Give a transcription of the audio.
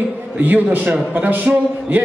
Юноша подошел, я